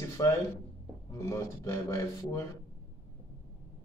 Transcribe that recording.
5, we multiply by 4.